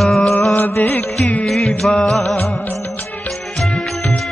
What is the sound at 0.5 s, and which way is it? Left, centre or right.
Music, left.